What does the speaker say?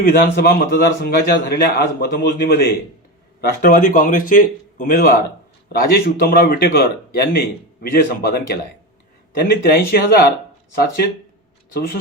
विधानसभा मतदारसंघाच्या झालेल्या आज मतमोजणीमध्ये राष्ट्रवादी काँग्रेसचे उमेदवार राजेश उत्तमराव विटेकर यांनी विजय संपादन केला आहे. त्यांनी 83,767.